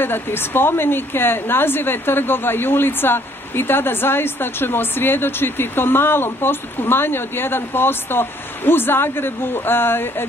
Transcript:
Spomenike, nazive trgova i ulica i tada zaista ćemo svjedočiti tom malom postotku, manje od 1% u Zagrebu.